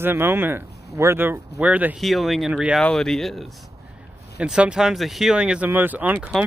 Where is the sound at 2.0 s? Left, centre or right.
Centre.